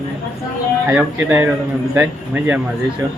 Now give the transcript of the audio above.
I hope કે ડાયરો તમે બધા મજામાં જશો.